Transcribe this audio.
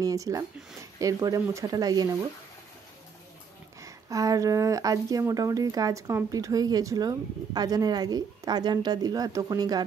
নিয়েছিলাম। এরপরে মোছাটা লাগিয়ে নেব। আর আজকে মোটামুটি কাজ কমপ্লিট হয়ে গিয়েছিলো আজানের আগেই। আজানটা দিল আর তখনই গা।